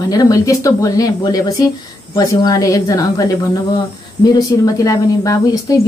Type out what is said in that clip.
भनेर मैले त्यस्तो बोलेपछि पछि उहाँले एकजना अङ्कलले भन्नुभयो, मेरो श्रीमतीलाई पनि बाबु यस्तै।